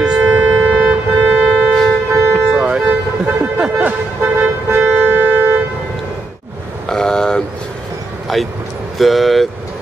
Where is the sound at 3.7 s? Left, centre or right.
Right.